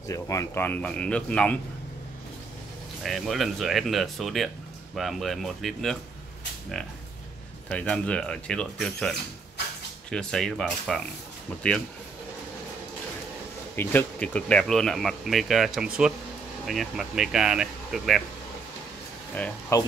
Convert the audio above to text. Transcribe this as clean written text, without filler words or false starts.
Rửa hoàn toàn bằng nước nóng. Đấy, mỗi lần rửa hết nửa số điện và 11 lít nước. Đấy. Thời gian rửa ở chế độ tiêu chuẩn chưa sấy vào khoảng 1 tiếng. Hình thức thì cực đẹp luôn ạ, mặt meca trong suốt. Đây nhé, mặt meca này cực đẹp. Đấy, hông.